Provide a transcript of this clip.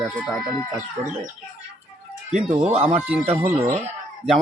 এত তাড়াতাড়ি কাজ করবে? কিন্তু আমার চিন্তা হলো যে।